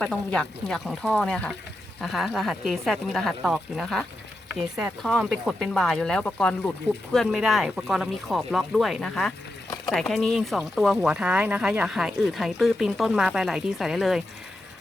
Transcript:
ไปตรงหยักของท่อเนี่ยค่ะนะคะ รหัส JZ มีรหัสตอกอยู่นะคะ JZ ท่อมันเป็นขดเป็นบ่าอยู่แล้วอุปกรณ์หลุดปุ๊บเคลื่อนไม่ได้อุปกรณ์เรามีขอบล็อกด้วยนะคะ ใส่แค่นี้เอง2ตัวหัวท้ายนะคะ อยากหายอืดหายตื้อตีนต้นมาไปไหลดีใส่ได้เลย